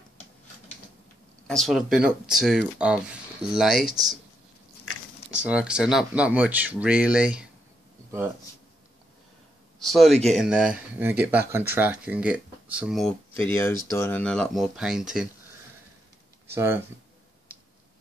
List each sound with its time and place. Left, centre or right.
1.5 s speech: centre
5.4 s speech: centre
9.8 s speech: centre
13.4 s speech: centre
16.5 s speech: centre